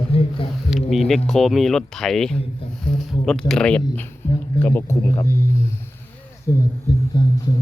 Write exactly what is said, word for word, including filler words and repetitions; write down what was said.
มีแมคโครมีรถไถ รถเกรด ก็บ่คุ้มครับ สวดเป็นการจบ